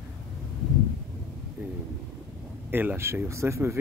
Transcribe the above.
אלא שיוסף מבין.